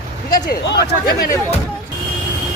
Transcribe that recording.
ঠিক আছে? নেমে নেমে।